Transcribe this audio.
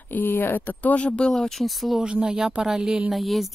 И это тоже было очень сложно. Я параллельно ездила.